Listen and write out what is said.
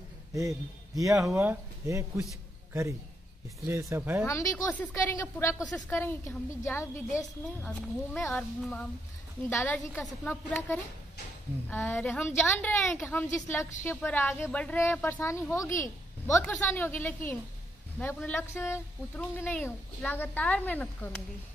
ये दिया हुआ ये कुछ करी, इसलिए सब है। हम भी कोशिश करेंगे, पूरा कोशिश करेंगे कि हम भी जाए विदेश में और घूमें और दादाजी का सपना पूरा करें। और हम जान रहे हैं कि हम जिस लक्ष्य पर आगे बढ़ रहे हैं परेशानी होगी, बहुत परेशानी होगी, लेकिन मैं अपने लक्ष्य उतरूंगी नहीं, लगातार मेहनत करूंगी।